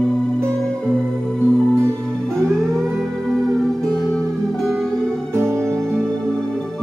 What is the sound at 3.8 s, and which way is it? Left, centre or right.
Music, centre.